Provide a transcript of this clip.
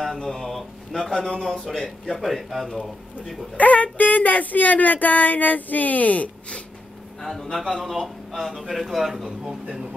中野のそれやっぱり藤子ちゃん。だって出しやるわ、かわいらしい。中野のフェルトワールドの本店の。